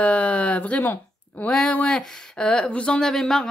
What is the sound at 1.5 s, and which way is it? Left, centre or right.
Speech, centre.